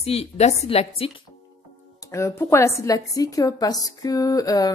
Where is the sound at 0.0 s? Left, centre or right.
Left.